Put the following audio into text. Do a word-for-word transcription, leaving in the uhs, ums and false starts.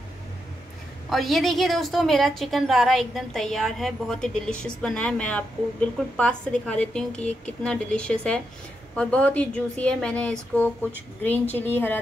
और ये देखिए दोस्तों, मेरा चिकन रारा एकदम तैयार है। बहुत ही डिलीशियस बना है। मैं आपको बिल्कुल पास से दिखा देती हूँ कि ये कितना डिलीशियस है और बहुत ही जूसी है। मैंने इसको कुछ ग्रीन चिली, हरा।